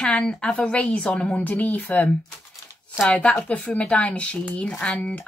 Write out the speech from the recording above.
Can have a raise on them underneath them. So that would go through my die machine, and